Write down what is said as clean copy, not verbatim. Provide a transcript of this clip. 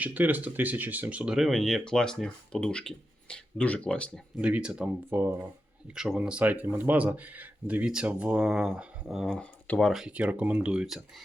400 1700 гривень є класні подушки. Дуже класні. Дивіться там, якщо ви на сайті Медбаза, дивіться в товарах, які рекомендуються.